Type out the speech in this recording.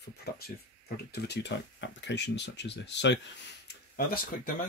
for productivity type applications such as this. So that's a quick demo.